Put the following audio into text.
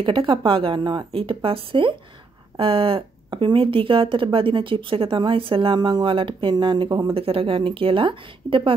එකට කපා ගන්නවා. ඊට පස්සේ අපි මේ දිග අතට බදින චිප්ස් එක තමයි ඉස්සෙල්ලාම මම ඔයාලට පෙන්නන්නේ කොහොමද කරගන්නේ කියලා. ඊට